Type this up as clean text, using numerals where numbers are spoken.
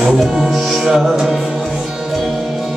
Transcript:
Ocean.